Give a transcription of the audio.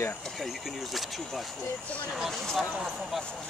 Yeah. Okay, you can use a 2x4. Did someone in the 2x4, 4x4.